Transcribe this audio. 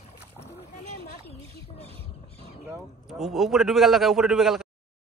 উপরে ডুবে গেল, উপরে ডুবে গেল।